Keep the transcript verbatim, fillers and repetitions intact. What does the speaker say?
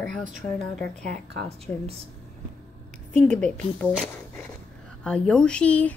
House trying out our cat costumes. Think of it, people. Uh, Yoshi.